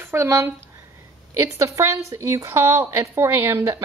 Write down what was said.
For the month, it's the friends you call at 4 a.m. that